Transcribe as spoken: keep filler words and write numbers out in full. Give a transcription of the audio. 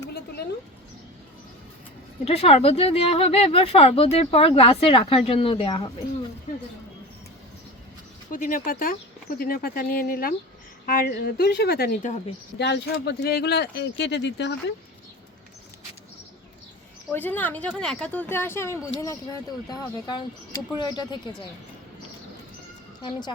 এগুলো তুলে নাও। এটা শরবতেও দেওয়া হবে, এবার শরবতের পর গ্লাসে রাখার জন্য দেওয়া হবে। পুদিনা পাতা, পুদিনা পাতা নিয়ে নিলাম। আর তুলসী পাতা নিতে হবে, ডাল সহ এগুলো কেটে দিতে হবে। ওই জন্য আমি যখন একা তুলতে আসি আমি বুঝি না কীভাবে তুলতে হবে, কারণ উপরে ওইটা থেকে যায়। আমি।